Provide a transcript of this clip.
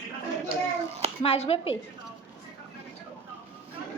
মাসব্যাপী।